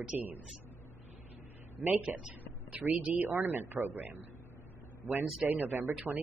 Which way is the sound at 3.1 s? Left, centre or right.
Right.